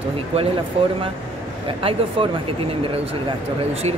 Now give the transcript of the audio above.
¿Y cuál es la forma? Hay dos formas que tienen de reducir gastos: reducir